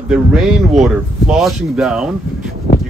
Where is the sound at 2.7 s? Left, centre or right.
Left.